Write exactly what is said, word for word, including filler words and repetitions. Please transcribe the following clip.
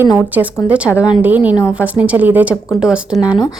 Note చేసుకుంటే చదవండి. నేను ఫస్ట్ నుంచి ఇదే చెప్పుకుంటూ వస్తున్నాను.